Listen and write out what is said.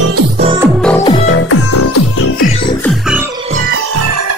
(no speech)